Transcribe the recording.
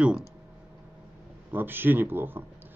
Вообще неплохо.